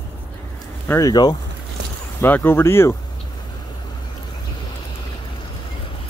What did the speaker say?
There you go. Back over to you.